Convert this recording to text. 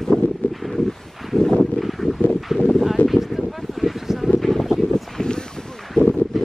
Ali isto Bartović, sada život.